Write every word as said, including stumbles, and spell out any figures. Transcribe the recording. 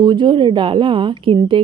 পুজোর ডালা কিনতে।